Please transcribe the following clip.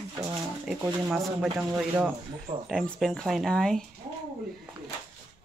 To eko di masung bai tongo iro time spend khlainai.